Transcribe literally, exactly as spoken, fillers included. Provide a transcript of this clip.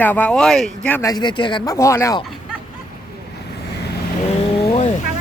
ว่าโอ้ยย่ามไหนจะได้เจอกันมาพอแล้ว โอ้ย